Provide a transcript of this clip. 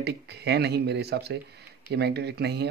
है नहीं मेरे हिसाब से, ये मैग्नेटिक नहीं है।